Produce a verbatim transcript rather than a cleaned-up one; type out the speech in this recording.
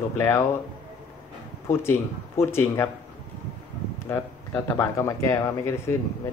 รุปแล้ว พูดจริงพูดจริงครับ แล้วรัฐบาลก็มาแก้ว่าไม่ได้ขึ้นไม่